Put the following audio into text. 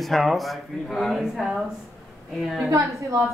House. The Goonies house. And You've gotten to see lots.